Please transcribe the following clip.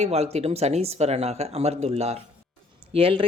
வாழ்த்திடும் சனீஸ்வரனாக அமர்ந்துள்ளார். 7.5.